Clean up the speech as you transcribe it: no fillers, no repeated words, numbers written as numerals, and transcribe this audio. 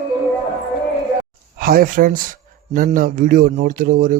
Hi friends, ನನ್ನ video ನೋಡ್ತಿರುವವರಿಗೂ.